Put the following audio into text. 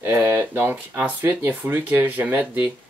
Donc ensuite, il a fallu que je mette des